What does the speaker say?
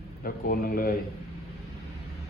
แล้วโกนลงเลย